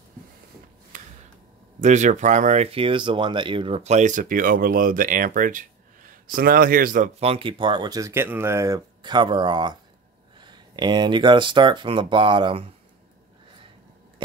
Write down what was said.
There's your primary fuse, the one that you'd replace if you overload the amperage. So now here's the funky part, which is getting the cover off. And you got to start from the bottom.